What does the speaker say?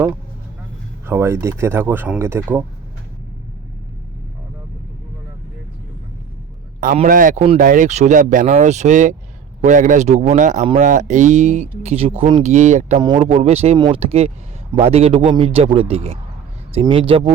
সবাই দেখতে থাকো, সঙ্গে থেকো। আমরা এখন ডাইরেক্ট সোজা বেনারস হয়ে প্রয়াগরাজ ঢুকবো না, আমরা এই কিছুক্ষণ গিয়েই একটা মোড় পড়বে, সেই মোড় থেকে বাঁদিকে ঢুকবো মির্জাপুরের দিকে। সেই মির্জাপুর।